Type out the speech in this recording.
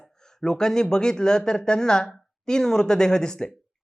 लोकांनी बघितलं तर त्यांना 3 मृतदेह दिसले.